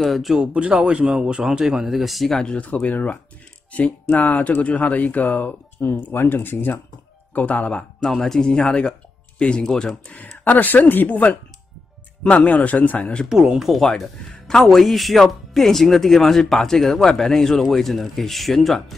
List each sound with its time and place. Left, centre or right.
0.0 s speech: centre
0.5 s speech: centre; by 7.8 s left
8.0 s speech: centre
10.4 s speech: left
13.3 s speech: centre